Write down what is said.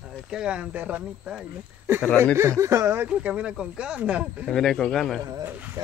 Que hagan de ranita. De ranita. Ay, que caminan con ganas. Caminan con ganas.